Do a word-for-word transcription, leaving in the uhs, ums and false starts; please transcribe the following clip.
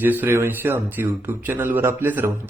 सूर्यवंशी आमची यूट्यूब चॅनलवर आपले सर्वांचे.